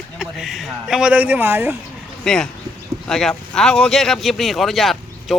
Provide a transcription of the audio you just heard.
ยังบ่ถึง 15 ยังบ่ถึง 15 อยู่ เนี่ยนะครับ โอเคครับ คลิปนี้ขออนุญาต